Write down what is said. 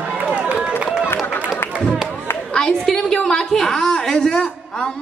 Ice cream কেউ মাখে? হ্যাঁ, এই যে।